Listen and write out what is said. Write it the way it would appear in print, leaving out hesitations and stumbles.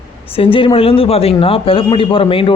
செஞ்சேரி மலையிலேருந்து பார்த்தீங்கன்னா பெதப்பம்பட்டி போகிற மெயின்.